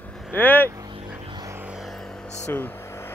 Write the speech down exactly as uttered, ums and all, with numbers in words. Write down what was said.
Hey! So.